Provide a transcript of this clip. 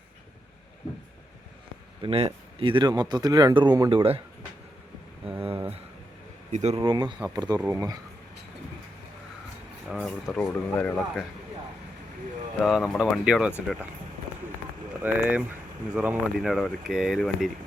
പിന്നെ ഇതിൽ മൊത്തത്തിൽ രണ്ട് റൂമുണ്ട് ഇവിടെ. ഇതൊരു റൂം, അപ്പുറത്തൊരു റൂം. ഇവിടുത്തെ റോഡും കാര്യങ്ങളൊക്കെ. ഇതാ നമ്മുടെ വണ്ടി അവിടെ വെച്ചിട്ടുണ്ട് കേട്ടോ. ഇത്രയും മിസോറാം വണ്ടീന്റെ അവിടെ ഒരു KL വണ്ടി ഇരിക്കും.